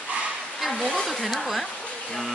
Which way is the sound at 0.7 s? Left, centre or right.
Centre.